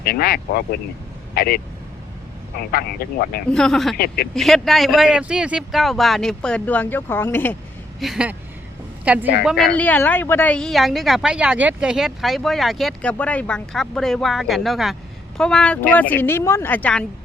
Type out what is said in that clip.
เห็นไหมขอเพิ่นนี่ให้ได้ ปังๆจักงวดหนึง เนาะ เฮ็ดเป็น เฮ็ดได้บ่ FC 19 บาทนี่เปิดดวงเจ้าของนี่ กันสิบ่แม่นเลี่ยไรบ่ได้อีหยังนี่ค่ะไผอยากเฮ็ดก็เฮ็ดไผบ่อยากเฮ็ดก็บ่ได้บังคับบ่ได้ว่ากันเนาะค่ะ เพราะว่าทั่วสินิมนต์อาจารย์